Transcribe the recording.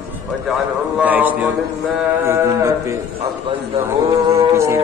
واجعله اللهم ممن حصنته.